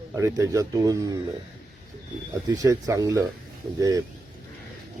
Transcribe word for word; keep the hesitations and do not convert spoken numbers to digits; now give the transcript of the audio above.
आणि त्याच्यातून अतिशय चांगलं म्हणजे.